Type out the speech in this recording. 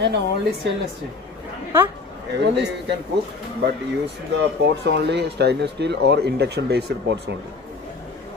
No, only stainless steel. Huh? Everything you can cook, but use the pots only stainless steel or induction based pots only.